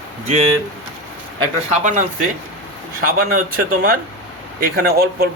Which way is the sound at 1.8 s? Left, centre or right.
Right.